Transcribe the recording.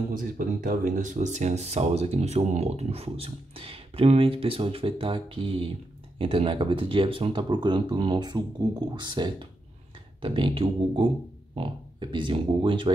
Vocês podem estar vendo as suas senhas salvas aqui no seu Moto Fusion. Primeiramente, pessoal, a gente vai estar aqui entrando na gaveta de apps, vamos estar procurando pelo nosso Google, certo? Tá bem aqui o Google, ó, appzinho Google, a gente vai